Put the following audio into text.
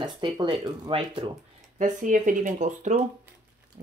Staple it right through. Let's see if it even goes through.